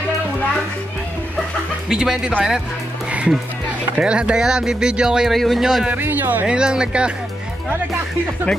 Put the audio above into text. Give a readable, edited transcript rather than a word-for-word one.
Video ba yan, Tito Kenneth? Teka lang, bibidyo ko kay Reunion. Reunion. Ngayon lang.